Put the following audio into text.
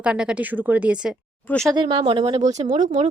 কান্নাকাটি শুরু করে দিয়েছে। প্রসাদের মা মনে মনে বলছে, মরুক মরুক।